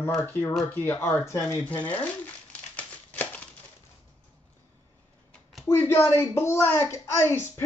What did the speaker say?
Marquee rookie Artemi Panarin. We've got a black ice.